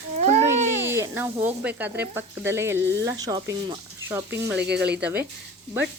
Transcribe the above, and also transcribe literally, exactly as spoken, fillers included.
Full ಇಲ್ಲಿ ನಾವು ಹೋಗಬೇಕಾದ್ರೆ ಪಕ್ಕದಲ್ಲೇ ಎಲ್ಲ ಶಾಪಿಂಗ್ ಶಾಪಿಂಗ್ ಮಳಿಗೆಗಳಿದ್ದಾವೆ. ಬಟ್.